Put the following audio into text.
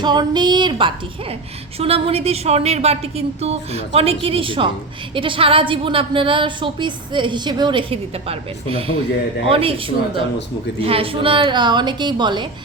স্বর্ণের বাটি, হ্যাঁ, সোনামণিদের স্বর্ণের বাটি কিন্তু অনেকেরই শখ। এটা সারা জীবন আপনারা শোপিস হিসেবেও রেখে দিতে পারবেন। অনেক সুন্দর। হ্যাঁ, সোনার অনেকেই বলে।